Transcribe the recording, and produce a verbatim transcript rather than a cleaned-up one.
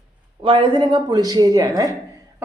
വഴുതനങ്ങ പുളിശ്ശേരിയാണ്.